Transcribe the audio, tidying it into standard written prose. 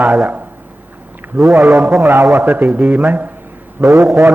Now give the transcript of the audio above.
ละ รู้อารมณ์ของเราว่าสติดีไหม ดูคน